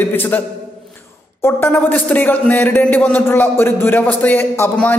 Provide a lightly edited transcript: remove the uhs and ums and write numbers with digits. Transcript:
പ്പിച്ചത്. ഒട്ടനവധി സ്ത്രീകൾ നേരിടേണ്ടി വന്നിട്ടുള്ള ഒരു ദുരവസ്ഥയെ.